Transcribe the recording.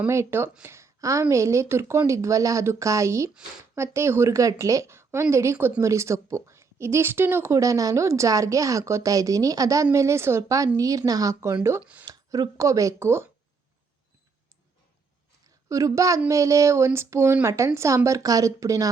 Tomato, ಆಮೇಲೆ ತುರ್ಕೊಂಡಿದ್ವಲ್ಲ ಅದು ಕಾಯಿ, ಮತ್ತು ಹುರ್ಗಡ್ಲೆ, ಒಂದಿಡಿ ಕೊತ್ತಂಬರಿ ಸೊಪ್ಪು, ಇದಿಷ್ಟನ್ನು ಕೂಡ ನಾನು ಜಾರ್ಗೆ ಹಾಕೋತಾ ಇದ್ದೀನಿ. ಅದಾದಮೇಲೆ ಸ್ವಲ್ಪ ನೀರನ್ನ ಹಾಕ್ಕೊಂಡು ರುಬ್ಕೋಬೇಕು. ರುಬ್ಬಾದಮೇಲೆ 1 ಸ್ಪೂನ್ ಮಟನ್ ಸಾಂಬಾರು ಖಾರದ ಪುಡಿನ.